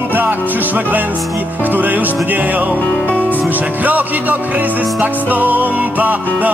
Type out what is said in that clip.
Tak przyszłe klęski, które już dnieją. Słyszę kroki, to kryzys tak stąpa.